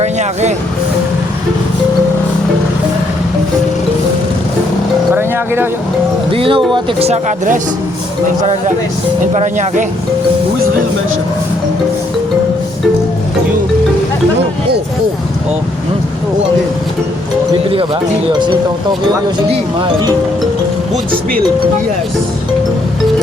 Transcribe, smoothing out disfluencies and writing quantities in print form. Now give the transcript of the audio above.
Paranaque. Paranaque daw. Do you know what exact address? In Paranaque? In Paranaque? Who is real mention? You. No, O, O. Oh. O again. Bibili ka ba? Ng Yosi? Tokyo Yosi. Mahal. Woodsville. Yes.